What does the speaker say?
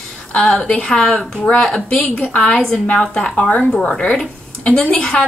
They have big eyes and mouth that are embroidered. And then they have